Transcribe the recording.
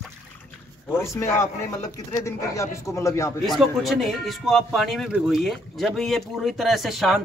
और इसमें आपने मतलब कितने दिन के लिए आप इसको मतलब यहाँ पे इसको कुछ नहीं, इसको आप पानी में भिगोइए, जब ये पूरी तरह से शांत।